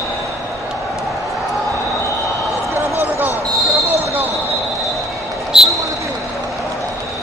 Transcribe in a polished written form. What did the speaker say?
Let's get our motor going. Let's get our motor going. That's what we want to do.